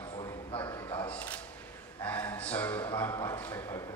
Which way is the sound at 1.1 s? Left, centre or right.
Centre.